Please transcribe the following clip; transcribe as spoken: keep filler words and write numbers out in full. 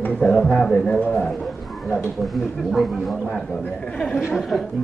นี่สารภาพเลยนะว่าเราเป็นคนที่หูไม่ดีมากๆตอนเนี้ย